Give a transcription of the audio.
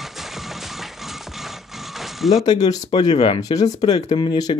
Dlatego już spodziewałem się, że z projektem mniejszego